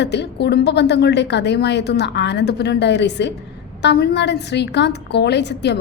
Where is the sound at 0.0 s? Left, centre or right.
Left.